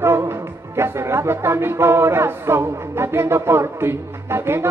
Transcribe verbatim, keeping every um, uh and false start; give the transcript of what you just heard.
Que hace rato está mi corazón latiendo por ti, latiendo.